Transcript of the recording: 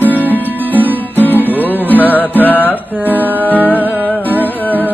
होना था प्यार।